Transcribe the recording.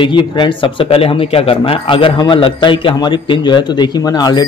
देखिए फ्रेंड्स, सबसे पहले हमें क्या करना है, अगर हमें लगता है कि हमारी पिन जो है, तो देखिए मैंने ऑलरेडी